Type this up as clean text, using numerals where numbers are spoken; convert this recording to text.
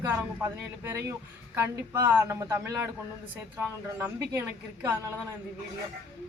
17 பேரையும் கண்டிப்பாக நம்ம தமிழ்நாடு கொண்டு வந்து சேர்த்துருவாங்கன்ற நம்பிக்கை எனக்கு இருக்குது. அதனால தான் நான் இந்த வீடியோ.